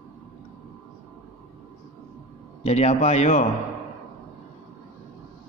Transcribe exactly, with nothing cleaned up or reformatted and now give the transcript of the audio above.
Jadi apa ayo?